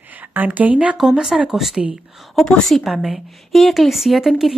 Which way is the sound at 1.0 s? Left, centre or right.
Centre.